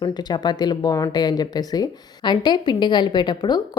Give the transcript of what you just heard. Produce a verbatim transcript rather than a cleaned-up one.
చపాతీలు బాగుంటాయి అని చెప్పేసి. అంటే పిండి కలిపేటప్పుడు.